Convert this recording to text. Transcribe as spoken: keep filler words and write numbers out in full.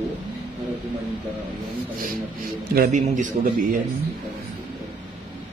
Para gumaling ka. Ayan, tanggalin natin yung Grabe imong disco gabi yan.